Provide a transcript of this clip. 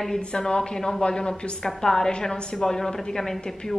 Realizzano che non vogliono più scappare, cioè non si vogliono praticamente più.